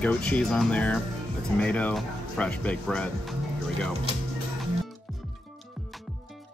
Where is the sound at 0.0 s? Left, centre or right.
Centre.